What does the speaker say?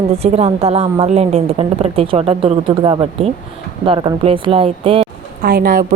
చింత చిగురు అంతలా అమ్మర్లేండి, ఎందుకంటే ప్రతి చోట దొరుకుతుంది కాబట్టి. దొరకని ప్లేస్లో అయితే అయినా ఇప్పుడు.